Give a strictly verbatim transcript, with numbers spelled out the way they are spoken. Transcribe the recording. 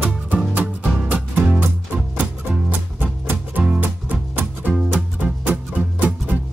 (no speech)